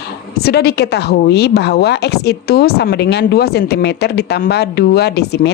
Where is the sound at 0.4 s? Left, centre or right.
Left.